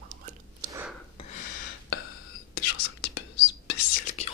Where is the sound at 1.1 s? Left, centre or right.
Left.